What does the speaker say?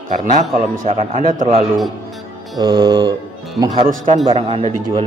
Karena kalau misalkan Anda terlalu mengharuskan barang Anda dijual